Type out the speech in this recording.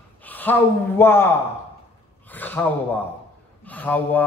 Hawa. Hawa. Hawa.